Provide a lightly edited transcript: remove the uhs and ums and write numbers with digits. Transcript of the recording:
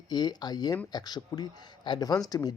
AIM-120 advanced.